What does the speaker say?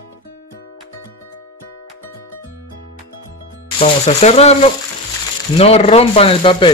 Vamos a cerrarlo. No rompan el papel.